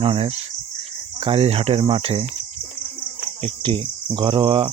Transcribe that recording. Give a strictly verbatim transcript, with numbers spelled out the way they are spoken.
ইউনিয়নের কালীরহাটের মাঠে একটি ঘরোয়া।